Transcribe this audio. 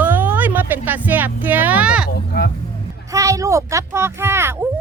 ยมาเป็นตาแซ่บแท้ ผมครับ ถ่ายรูปกับพ่อค่ะอู้